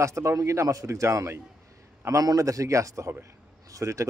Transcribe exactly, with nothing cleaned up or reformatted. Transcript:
আসতে পারবো কিনা আমার সঠিক জানা নাই। আমার মনে হয় দেশে গিয়ে আসতে হবে, শরীরটা।